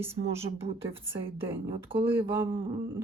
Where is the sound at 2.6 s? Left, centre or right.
Centre.